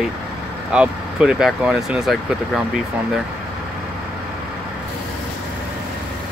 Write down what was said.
I'll put it back on as soon as I put the ground beef on there.